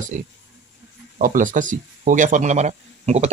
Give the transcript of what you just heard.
ए और प्लस का सी। हो गया फॉर्मूला हमारा। हमको पता।